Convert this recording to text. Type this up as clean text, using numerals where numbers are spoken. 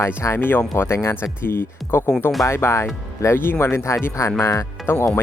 ายชายไม่ยอมขอแต่งงานสักที ก็คงต้อง bye bye แล้วยิ่งวาเลนไทน์ที่ผ่านมาต้องออกมา